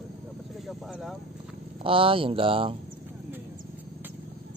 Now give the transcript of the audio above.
Dapat sila paalam. Ah, yun lang.